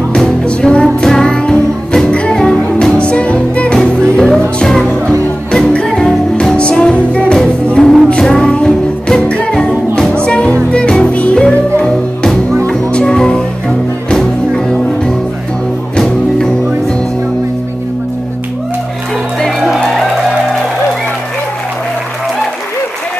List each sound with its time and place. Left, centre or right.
0.1 s music: centre
5.9 s music: centre
19.8 s music: centre